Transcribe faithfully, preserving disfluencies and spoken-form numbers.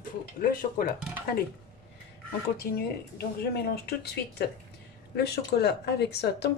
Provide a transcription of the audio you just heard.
Le chocolat. Allez, on continue. Donc je mélange tout de suite le chocolat avec ça tant